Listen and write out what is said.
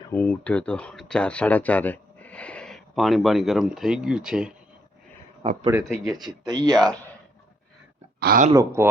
હું ઉઠ્યો તો 4, 4:30. પાણી બાણી ગરમ થઈ ગયું છે. આપણે થઈ ગયા છીએ તૈયાર. આ લોકો.